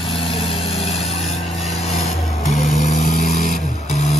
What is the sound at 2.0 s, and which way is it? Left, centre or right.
Vehicle, left.